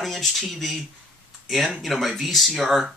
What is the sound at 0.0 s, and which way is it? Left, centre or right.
Speech, centre.